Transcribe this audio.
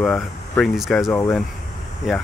bring these guys all in. Yeah.